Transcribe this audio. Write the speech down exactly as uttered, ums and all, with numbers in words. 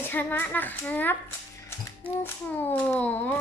ชนะนะครับ โอ้โห